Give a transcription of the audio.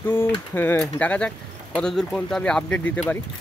একটু দেখা যাক কত দূর পর্যন্ত আমি আপডেট দিতে পারি।